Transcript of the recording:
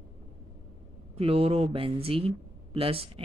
Chlorobenzene plus